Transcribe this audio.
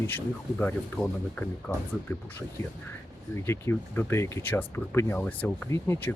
Нічних ударів дронами камікадзе типу «Шахед», які до деякий час припинялися у квітні.